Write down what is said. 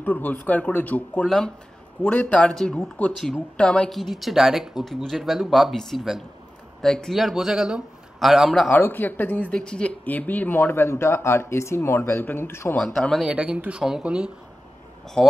দুটোর whole square করে যোগ করলাম, করে তার যে রুট করছি, রুটটা আমায় কী দিচ্ছে? ডাইরেক্ট অতিভুজের ভ্যালু বা বিসির ভ্যালু। তাই ক্লিয়ার বোঝা গেল। আর আমরা আরও কি একটা জিনিস দেখছি যে এবির মড ভ্যালুটা আর এসির মড ভ্যালুটা কিন্তু সমান, তার মানে এটা কিন্তু সমকোণী হওয়া।